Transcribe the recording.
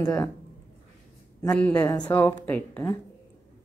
നല്ല സോഫ്റ്റായിട്ട്.